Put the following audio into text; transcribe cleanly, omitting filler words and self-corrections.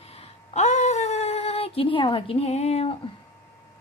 อ้าย กินแห้วค่ะ กินแห้ว